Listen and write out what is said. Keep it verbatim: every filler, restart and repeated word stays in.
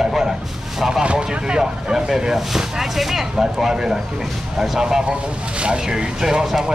百块来，三百块真主要，会晓买袂啊？来前面。来大买来，紧来，来三百块，来鳕鱼最后三位。